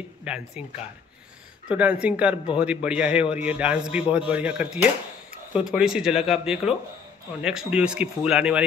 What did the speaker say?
Dancing car. तो dancing car बहुत ही बढ़िया है और ये डांस भी बहुत बढ़िया करती है। तो थोड़ी सी झलक आप देख लो और नेक्स्ट वीडियो इसकी फूल आने वाली।